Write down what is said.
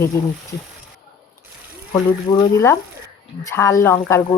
ভেজে নিচ্ছি। হলুদ গুঁড়ো দিলাম, ঝাল লঙ্কার গুঁড়ো।